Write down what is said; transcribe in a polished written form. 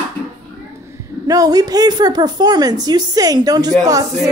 No, we paid for a performance. You sing. Don't just boss us